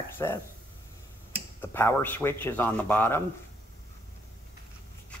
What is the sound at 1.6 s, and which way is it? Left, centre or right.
Speech, centre.